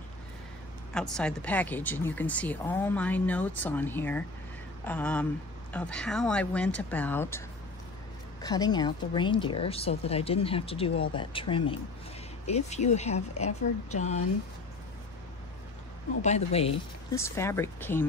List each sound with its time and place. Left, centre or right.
0.9 s speech: centre
16.2 s speech: centre